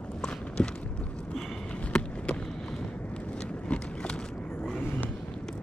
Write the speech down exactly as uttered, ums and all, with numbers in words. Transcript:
One.